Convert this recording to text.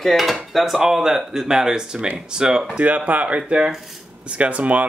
Okay, that's all that matters to me. So, see that pot right there? It's got some water.